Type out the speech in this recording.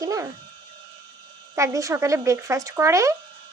না। তাকদির সকালে ব্রেকফাস্ট করে।